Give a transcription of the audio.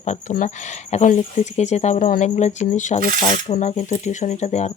পারতো না, এখন লিখতে শিখেছে। তারপরে অনেকগুলো জিনিস আগে পারতো না, কিন্তু টিউশনিটা দেওয়ার।